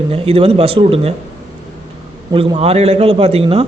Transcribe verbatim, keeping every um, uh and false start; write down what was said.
இது வந்து பஸ் ரூட்டுங்க. உங்களுக்கு ஆறு ஏழு ஏக்கரில் பார்த்தீங்கன்னா.